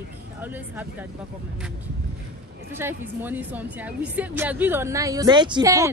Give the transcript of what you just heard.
I always have it at the back of my mind. Especially if it's morning something. We say we agreed on 9. You say 10.